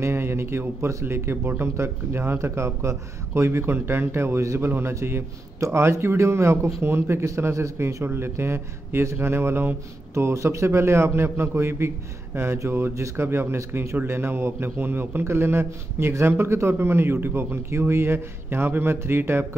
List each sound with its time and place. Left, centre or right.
0.0 s a man's voice: right
4.6 s speech: right
5.6 s a man's voice: right